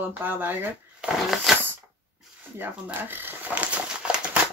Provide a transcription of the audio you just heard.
Een paar dagen. Dus ja, vandaar.